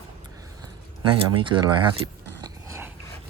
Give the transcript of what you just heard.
น่าจะไม่เกิน150